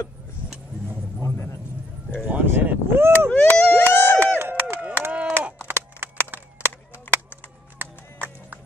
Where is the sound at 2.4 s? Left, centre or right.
Right.